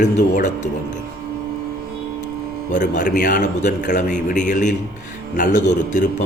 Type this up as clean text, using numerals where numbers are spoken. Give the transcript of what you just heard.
எழுந்து ஓடத் துவங்கு. வரும் அருமையான புதன்கிழமை விடியலில் நல்லதொரு திருப்பம்.